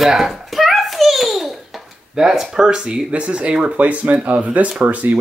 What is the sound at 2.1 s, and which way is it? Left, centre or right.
Speech, centre.